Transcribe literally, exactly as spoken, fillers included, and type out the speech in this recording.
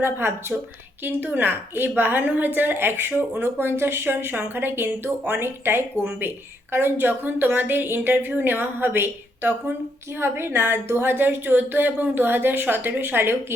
ভাবছো, কিন্তু না, এই বাহান্ন হাজার একশো উনপঞ্চাশ জন সংখ্যাটা কিন্তু অনেকটাই কমবে। কারণ যখন তোমাদের ইন্টারভিউ নেওয়া হবে তখন কি হবে না, দু হাজার চোদ্দো এবং দু হাজার সতেরো সালেও।